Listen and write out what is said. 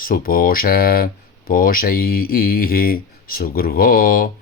Suposha போஷைஹ சுகிருஹோ.